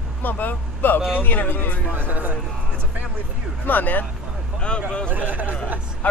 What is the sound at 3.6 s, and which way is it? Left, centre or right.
Speech, left.